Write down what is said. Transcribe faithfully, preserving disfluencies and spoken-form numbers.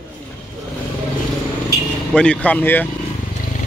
When you come here,